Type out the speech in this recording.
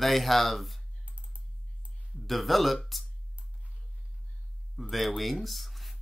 They have developed their wings.